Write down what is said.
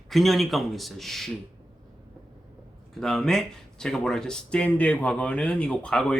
그녀니까 뭐겠어요? She. 그 다음에 제가 뭐라 했죠? Stand의 과거는 이거 과거의.